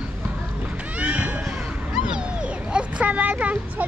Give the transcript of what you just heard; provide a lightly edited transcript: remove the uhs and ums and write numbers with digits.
Estaba.